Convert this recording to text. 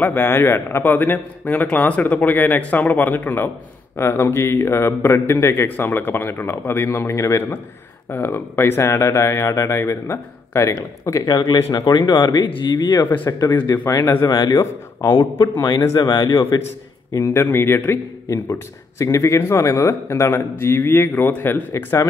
Value add. അപ്പോൾ അതിന് നിങ്ങളുടെ ക്ലാസ് എടുത്തപ്പോഴേക്ക് അതിന് എക്സാമ്പിൾ പറഞ്ഞിട്ടുണ്ടാവും. നമുക്ക് ഈ ബ്രെഡിന്റെയൊക്കെ എക്സാമ്പിളൊക്കെ പറഞ്ഞിട്ടുണ്ടാവും. അപ്പോൾ അതിൽ നിന്ന് നമ്മളിങ്ങനെ വരുന്ന പൈസ ആഡായി വരുന്ന കാര്യങ്ങൾ. Okay, calculation. According to RBI, GVA of a sector is defined as the value of output minus the value of its intermediary inputs. Significance എന്ന് പറയുന്നത് എന്താണ്? GVA growth help examine.